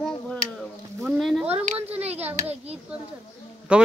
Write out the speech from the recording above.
भन्दैन। अरू भन्छ नै गीत भन्छ। तपाईँ।